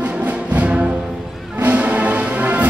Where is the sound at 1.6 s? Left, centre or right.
Right.